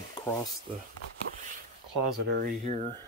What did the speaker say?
Across the closet area here.